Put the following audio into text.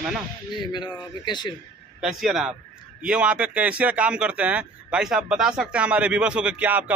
है ना? नहीं, मेरा कैशियर। कैशियर हैं आप। ये वहाँ पे कैशियर काम करते हैं। भाई साहब बता सकते हैं हमारे व्यूवर्स को कि क्या आपका